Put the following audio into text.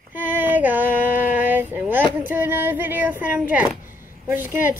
Hey guys, and welcome to another video of Phantom Jack. We're just gonna